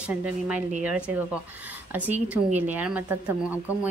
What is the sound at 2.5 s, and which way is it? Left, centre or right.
Speech, centre.